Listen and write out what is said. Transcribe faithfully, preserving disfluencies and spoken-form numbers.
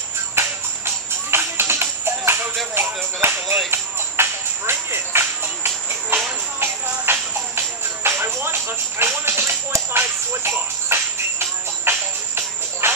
You can get too much setup. It's so different with the, without the light. Bring it. I want a, I want a three point five switch box.